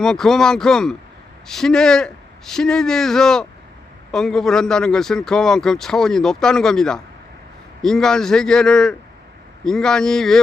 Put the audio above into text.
그만큼 신에 대해서 언급을 한다는 것은 그만큼 차원이 높다는 겁니다. 인간 세계를, 인간이 왜